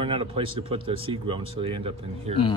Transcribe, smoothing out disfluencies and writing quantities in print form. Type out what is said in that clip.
Run out of place to put the seed grown, so they end up in here.